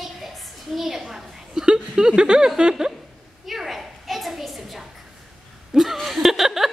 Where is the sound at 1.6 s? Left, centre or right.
Right.